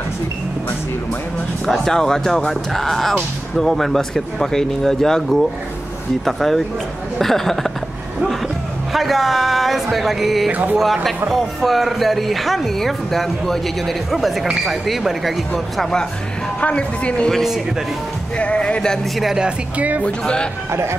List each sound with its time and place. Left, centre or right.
1.7 s speech: centre
8.9 s speech: centre
10.5 s music: right
11.2 s speech: centre
15.8 s speech: centre
16.6 s a woman's voice: left
18.4 s a woman's voice: left
20.0 s a woman's voice: centre